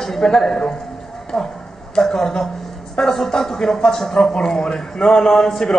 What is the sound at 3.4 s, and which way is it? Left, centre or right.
A man's voice, centre.